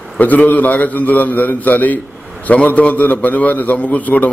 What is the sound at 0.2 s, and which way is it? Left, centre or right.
A man's voice, left.